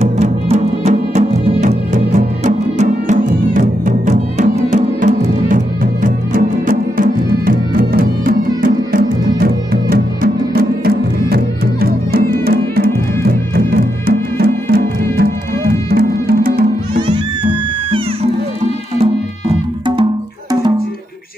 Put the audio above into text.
(no speech)